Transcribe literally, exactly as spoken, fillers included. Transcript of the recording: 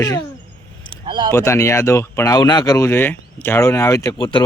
છે પોતાની યાદો, પણ આવું ના કરવું જોઈએ. ઝાડોને આવી રીતે કોતરવા.